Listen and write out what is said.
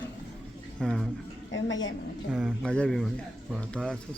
ဒါပေမဲ့ရိုက်မှာ ငါရိုက်ပေးမယ်ဟိုဒါ။